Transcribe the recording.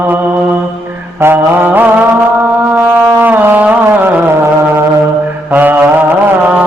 ఆ. ఆ.